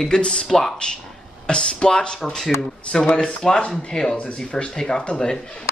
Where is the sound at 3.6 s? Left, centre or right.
Left.